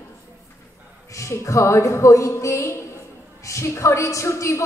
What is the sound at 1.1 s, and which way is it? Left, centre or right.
A woman's voice, left.